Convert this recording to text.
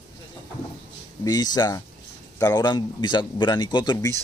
Bisa. Kalau orang bisa berani kotor, bisa.